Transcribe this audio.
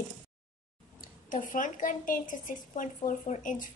The front contains a 6.44-inch